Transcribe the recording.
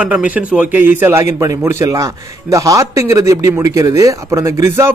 பண்ற machines okay, ஈஸியா login பண்ணி முடிச்சிடலாம். இந்த ஹார்ட்டுங்கிறது எப்படி முடிக்கிறது, அப்புறம் இந்த கிரிசா.